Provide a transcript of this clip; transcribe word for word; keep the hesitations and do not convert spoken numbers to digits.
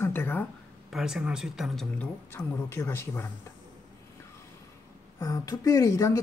상태가 발생할 수 있다는 점도 참고로 기억하시기 바랍니다. 어, 투피엘의 이 단계.